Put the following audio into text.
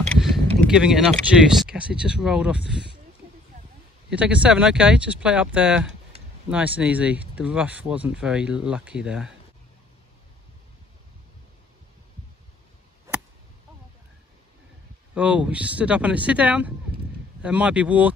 And giving it enough juice. Cassie just rolled off the... You take a 7, okay, just play up there. Nice and easy. The rough wasn't very lucky there. Oh, you stood up on it. Sit down. There might be water.